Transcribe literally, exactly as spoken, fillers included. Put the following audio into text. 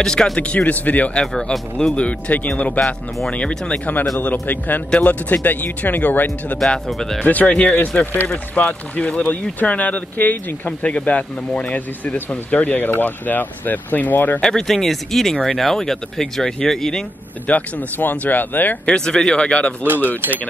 I just got the cutest video ever of Lulu taking a little bath in the morning. Every time they come out of the little pig pen, they love to take that U-turn and go right into the bath over there. This right here is their favorite spot to do a little U-turn out of the cage and come take a bath in the morning. As you see, this one's dirty. I gotta wash it out so they have clean water. Everything is eating right now. We got the pigs right here eating. The ducks and the swans are out there. Here's the video I got of Lulu taking